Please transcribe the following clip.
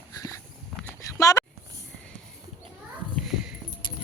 বাবা।